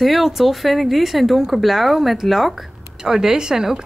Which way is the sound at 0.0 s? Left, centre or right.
Centre.